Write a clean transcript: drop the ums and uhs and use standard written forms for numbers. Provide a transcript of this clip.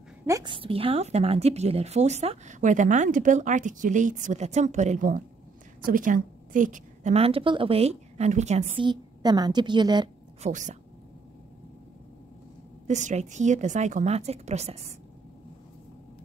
Next, we have the mandibular fossa, where the mandible articulates with the temporal bone. So we can take the mandible away and we can see the mandibular fossa. This right here, the zygomatic process.